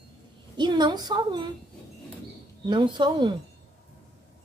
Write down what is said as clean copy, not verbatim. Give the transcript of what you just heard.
E não só um. Não só um.